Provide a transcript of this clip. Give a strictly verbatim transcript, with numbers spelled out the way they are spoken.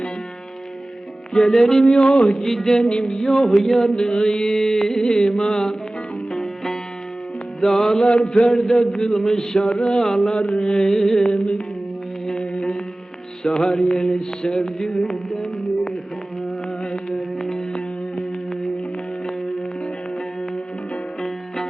Gelenim yok, gidenim yok yanıma. Dağlar perde kılmış aralarımı. Sahar yeli sevdiğimden bir haber.